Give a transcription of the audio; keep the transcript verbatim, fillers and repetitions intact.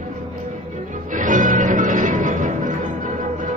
(no speech)